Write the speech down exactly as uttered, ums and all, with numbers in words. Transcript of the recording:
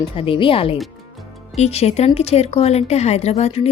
దేవి ఆలయం. ఈ క్షేత్రానికి చేరుకోవాలంటే హైదరాబాద్ నుండి.